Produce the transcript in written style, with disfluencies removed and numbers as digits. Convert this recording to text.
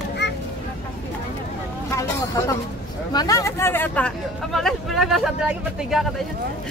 Halo, halo. Mana eta? Apa les bilang satu lagi bertiga katanya.